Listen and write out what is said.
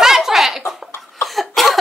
Patrick!